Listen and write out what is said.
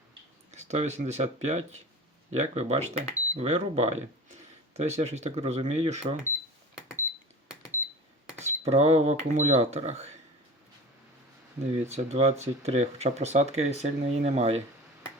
185, як ви бачите, вирубає. Тобто я щось так розумію, що справа в акумуляторах. Дивіться, 23, хоча просадки сильної немає.